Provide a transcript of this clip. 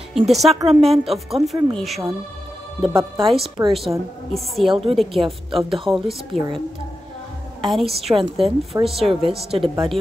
In the sacrament of confirmation, the baptized person is sealed with the gift of the Holy Spirit and is strengthened for service to the body.